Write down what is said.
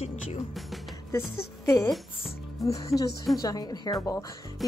Didn't you? This is Fitz. Just a giant hairball.